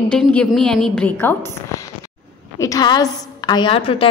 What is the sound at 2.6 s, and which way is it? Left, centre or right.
A woman's voice, centre.